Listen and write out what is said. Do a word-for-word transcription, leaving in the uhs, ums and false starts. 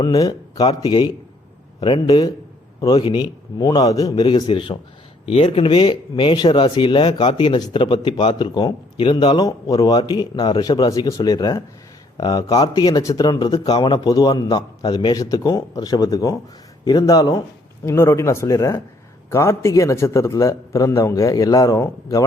ஒன்று கார்த்திகை, ரெண்டு ரோஹிணி, மூணாவது மிருகசீரிஷம். ஏற்கனவே மேஷ ராசியில் கார்த்திகை நட்சத்திரம் பற்றி பார்த்துருக்கோம். இருந்தாலும் ஒரு வாட்டி நான் ரிஷப ராசிக்கும் சொல்லிடுறேன். கார்த்திகை நட்சத்திரன்றது காமனாக பொதுவானது தான், அது மேஷத்துக்கும் ரிஷபத்துக்கும். இருந்தாலும் இன்னொரு வாட்டி நான் சொல்லிடுறேன். கார்த்திகை நட்சத்திரத்தில் பிறந்தவங்க எல்லாரும் கவனம்.